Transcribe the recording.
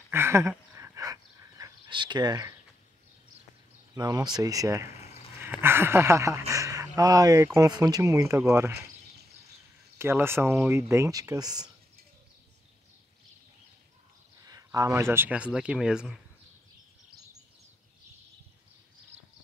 Acho que é. Não, não sei se é. Ai, confunde muito agora. Que elas são idênticas. Ah, mas acho que é essa daqui mesmo.